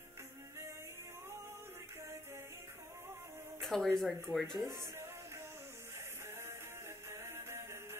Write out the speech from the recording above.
Colors are gorgeous.